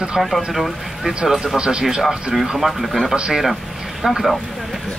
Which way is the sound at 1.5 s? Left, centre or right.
Right.